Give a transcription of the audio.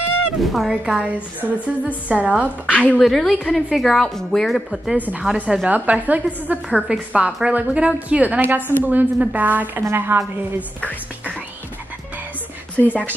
All right guys, so this is the setup. I literally couldn't figure out where to put this and how to set it up, but I feel like this is the perfect spot for it. Like, look at how cute. Then I got some balloons in the back, and then I have his Krispy Kreme, and then this. So he's actually